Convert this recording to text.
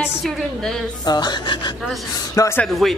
Because you were doing this. No, I said wait.